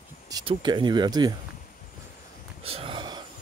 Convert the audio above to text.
You don't get anywhere, do you? So.